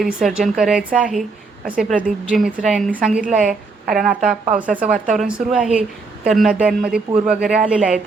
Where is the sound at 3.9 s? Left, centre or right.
Centre.